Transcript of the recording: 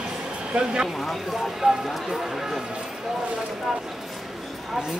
चल जाओ वहाँ पे जाके।